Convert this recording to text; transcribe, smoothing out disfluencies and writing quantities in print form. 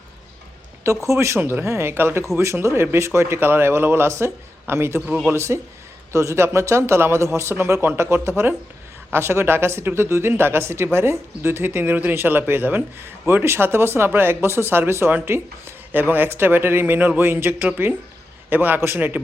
তো খুবই সুন্দর, হ্যাঁ, এই কালারটি খুবই সুন্দর। এর বেশ কয়েকটি কালার অ্যাভেলেবল আছে, আমি ইতিপূর্বে বলেছি। তো যদি আপনার চান তাহলে আমাদের হোয়াটসঅ্যাপ নাম্বারে কন্ট্যাক্ট করতে পারেন। আশা করি ঢাকা সিটির ভিতরে 2 দিন, ঢাকা সিটির বাইরে 2 থেকে 3 দিনের ভিতরে ইনশাল্লাহ পেয়ে যাবেন। গড়িটির সাথে পাচ্ছেন আপনারা 1 বছর সার্ভিস ওয়ারেন্টি এবং extra battery, manual বই, ইনজেক্টর পিন এবং আকর্ষণীয় একটি।